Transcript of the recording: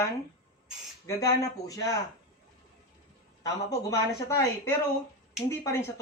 Gagana po siya. Tama po, gumana siya, tay. Pero hindi pa rin siya.